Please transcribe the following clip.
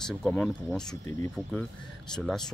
Comment nous pouvons soutenir pour que cela soit.